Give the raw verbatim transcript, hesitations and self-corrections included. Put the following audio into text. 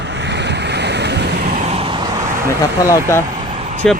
นะครับถ้าเราจะเชื่อม